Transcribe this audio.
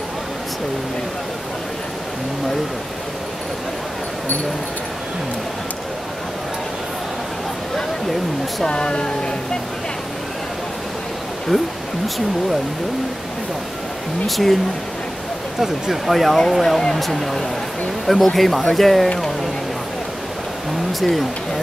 四、五喺呢度，咁樣，影唔晒喎。五線冇人嘅呢個五線。周成村。啊，有五線有，佢冇企埋去啫，我五線。